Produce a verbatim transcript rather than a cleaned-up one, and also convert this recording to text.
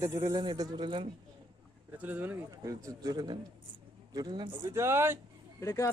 এটা জুড়ে নেন, এটা জুড়ে নেন। এটা চলে যাবে নাকি? এটা জুড়ে নেন, জুড়ে নেন। বিজয়, এটা কার?